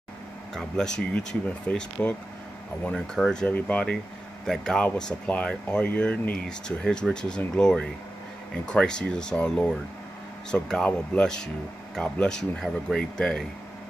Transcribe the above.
God bless you, YouTube and Facebook. I want to encourage everybody that God will supply all your needs to his riches and glory in Christ Jesus our Lord. So God will bless you. God bless you and have a great day.